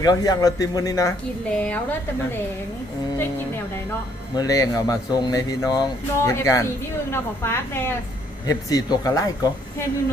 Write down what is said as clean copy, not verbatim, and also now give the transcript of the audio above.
ข้าวเที่ยงแล้วติมื้อนี้นะ กินแล้ว แล้วแต่มื้อแลง ได้กินแนวใดเนาะ มื้อแลงเอามาส่งในพี่น้อง เนาะ เหตุการณ์ FC พี่อึ่งเราบอกฟ้าแน่ FC ตัวกะไล่ก็ เห็น